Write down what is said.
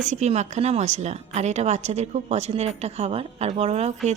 Recipe makhana মশলা। আর এটা বাচ্চাদের খুব পছন্দের একটা খাবার, আর বড়রাও খেয়ে।